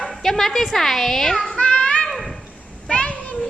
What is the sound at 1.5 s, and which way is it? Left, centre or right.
Child singing, left.